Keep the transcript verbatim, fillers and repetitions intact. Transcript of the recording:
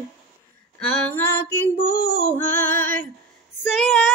Ang aking buhay sa'yo.